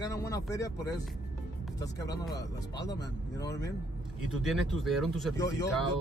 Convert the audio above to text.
Ganan buena feria, pero estás quebrando la espalda, man. You know what I mean? Y tú te dieron tu certificado.